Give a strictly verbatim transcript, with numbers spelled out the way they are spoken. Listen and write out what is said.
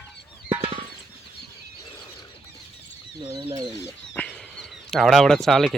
આવડા આવડા ચાલે કે.